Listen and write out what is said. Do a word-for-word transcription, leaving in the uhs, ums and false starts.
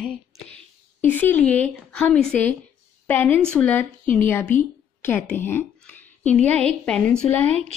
है, इसीलिए हम इसे पेनिनसुलर इंडिया भी कहते हैं। इंडिया एक पेनिनसुला है।